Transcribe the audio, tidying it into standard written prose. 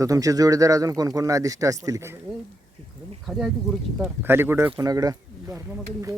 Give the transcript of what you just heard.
तर तुमचे जोडीदार अजून कोण कोण आदिष्ट असतील? तिकडे मग खाली आहे ती गुरुची कार. खाली कुठं, कोणाकडं? भारतामध्ये.